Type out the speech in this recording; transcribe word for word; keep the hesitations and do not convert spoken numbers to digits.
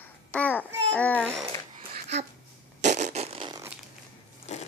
Ba. Uh.